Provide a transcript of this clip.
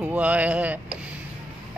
हुआ है।